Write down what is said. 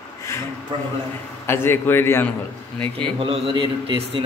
No problem. আজি একোৱে দিয়া নহ'ল নেকি? হ'লেও যদি এইটো টেষ্টি।